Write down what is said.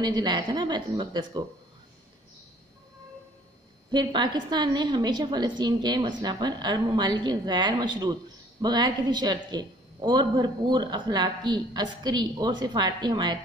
ने जलाया था ना बैतुल मक़दस को। फिर पाकिस्तान ने हमेशा फ़लस्तीन के मसला पर अरब ममालिक की गैर मशरूत, बग़ैर किसी शर्त के और भरपूर अखलाकी, अस्करी और सिफारती हमायत।